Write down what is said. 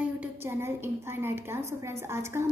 YouTube channel infinite Gyan. So friends, आज का।